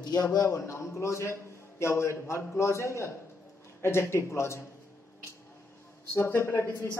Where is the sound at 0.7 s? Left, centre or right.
Left.